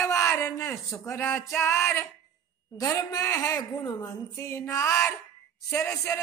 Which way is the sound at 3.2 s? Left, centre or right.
Left.